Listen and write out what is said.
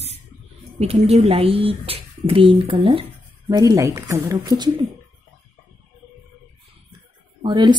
We can give light green color, very light color, okay children? Or else